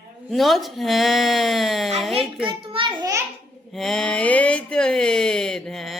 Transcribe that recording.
Nose, হ্যাঁ, এই তো। তোমার হেড। হ্যাঁ, এই তো হেড, হ্যাঁ।